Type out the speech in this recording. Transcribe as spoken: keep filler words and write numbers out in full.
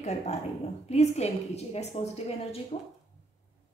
कर पा रही हूँ। प्लीज़ क्लेम कीजिएगा इस पॉजिटिव एनर्जी को।